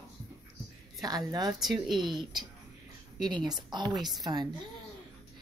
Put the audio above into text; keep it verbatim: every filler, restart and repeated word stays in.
So I love to eat. Eating is always fun.